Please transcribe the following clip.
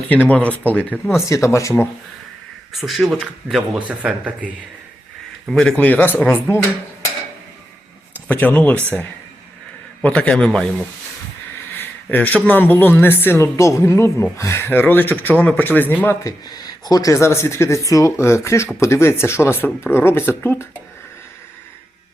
Тоді не можна розпалити. У нас є там, бачимо, сушилочка для волосся, фен такий. Ми деколи раз роздули, потягнули все. Отаке ми маємо. Щоб нам було не сильно довго і нудно, роличок, чого ми почали знімати, хочу я зараз відкрити цю кришку, подивитися, що у нас робиться тут.